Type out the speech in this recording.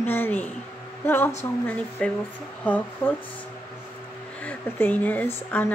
There are so many favorite horror quotes. The thing is, I